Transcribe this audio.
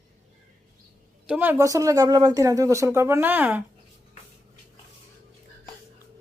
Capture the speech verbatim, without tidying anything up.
তোমার গোসলের গাবলা বালতি না, তুমি গোসল করবে না?